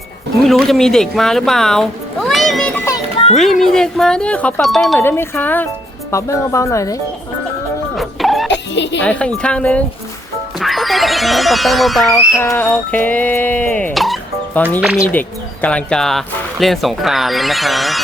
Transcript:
ไม่รู้จะมีเด็กมาหรือเปล่า อุ้ยมีเด็กมา อุ้ยมีเด็กมาด้วยขอปะแป้งหน่อยได้ไหมคะปะแป้งเบาๆหน่อยเลย ไอ้ข้างอีกข้างนึง ปะแป้งเบาๆค่ะโอเค ตอนนี้ก็มีเด็กกำลังจะเล่นสงกรานต์แล้วนะคะ